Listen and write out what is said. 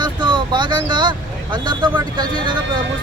భాగంగా అందరితో పాటు కలిసి విధంగా.